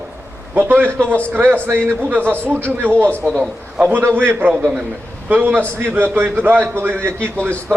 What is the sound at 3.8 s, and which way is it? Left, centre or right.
A man's voice, right.